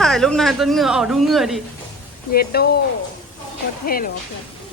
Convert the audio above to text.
ถ่ายรูปนานจนเหงื่อออกดูเหงื่อดิ เยดโด โคตรเท่เลยวะเพื่อน